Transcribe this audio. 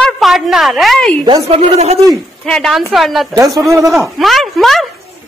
Partner, এই dance পার্টনারকে দেখা তুই। হ্যাঁ, dance partner. Dance partner দেখা। মার মার।